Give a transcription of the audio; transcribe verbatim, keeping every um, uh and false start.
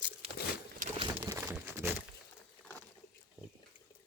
Shunday.